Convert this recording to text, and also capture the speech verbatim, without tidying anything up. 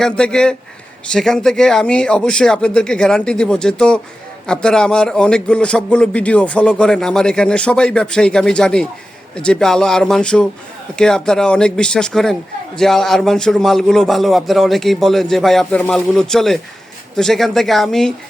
সেখান থেকে সেখান থেকে আমি অবশ্যই আপনাদেরকে গ্যারান্টি দিব, যেহেতু আপনারা আমার অনেকগুলো সবগুলো ভিডিও ফলো করেন, আমার এখানে সবাই ব্যবসায়িক, আমি জানি যে আলো আরমানসুকে আপনারা অনেক বিশ্বাস করেন যে আরমানসুর মালগুলো ভালো। আপনারা অনেকেই বলেন যে ভাই আপনার মালগুলো চলে। তো সেখান থেকে আমি।